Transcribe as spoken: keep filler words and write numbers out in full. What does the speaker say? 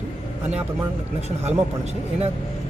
અને આ પ્રમાણે કનેક્શન હાલમાં પણ છે. એના.